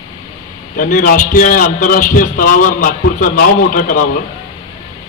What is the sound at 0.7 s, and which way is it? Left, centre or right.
A man's voice, left.